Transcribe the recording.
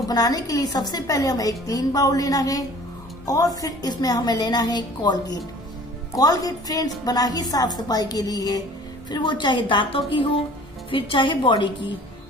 बनाने के लिए सबसे पहले हमें एक क्लीन बाउल लेना है और फिर इसमें हमें लेना है कोलगेट। कोलगेट फ्रेंड्स बना ही साफ सफाई के लिए है, फिर वो चाहे दांतों की हो फिर चाहे बॉडी की।